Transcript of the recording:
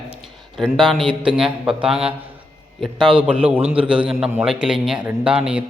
ரெண்டாம் நீத்துங்க. பார்த்தாங்க எட்டாவது பல்லு உளுந்துருக்குதுங்க, இன்னும் முளைக்கலைங்க. ரெண்டாம் நீத்து.